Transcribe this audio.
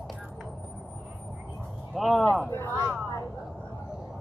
5.